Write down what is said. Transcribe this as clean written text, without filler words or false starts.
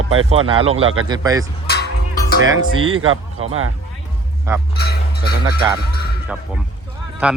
ไปฟ้อหนาลงแล้วก็จะไป แสงสีครับเข้ามา ครับ สถานการณ์ครับผม ท่าน